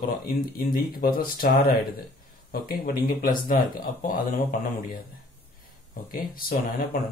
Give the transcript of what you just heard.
அப்புறம் இந்த ஈக்கு பார்த்தா ஸ்டார் ஆயிடுது. ஓகே, பட் இங்கே ப்ளஸ் தான் இருக்குது. அப்போ அதை நம்ம பண்ண முடியாது. ஓகே, ஸோ நான் என்ன பண்ணுறேன்னா